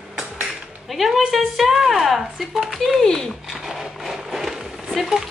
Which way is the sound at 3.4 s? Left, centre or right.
Centre.